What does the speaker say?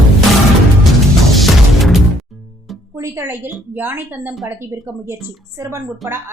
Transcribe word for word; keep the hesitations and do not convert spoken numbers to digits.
குளித்தலையில் யானை தந்தம் கடத்தி விற்க முயற்சி, சிறுவன் உட்பட.